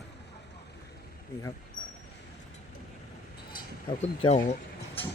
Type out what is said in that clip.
นี่ครับ พระคุณเจ้า